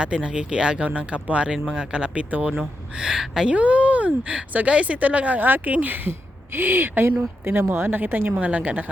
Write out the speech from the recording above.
Atin nakikiagaw ng kapwa rin, mga kalapitono. Ayun. So guys, ito lang ang aking ayun oh, tingnan mo, nakita niyo mga langga.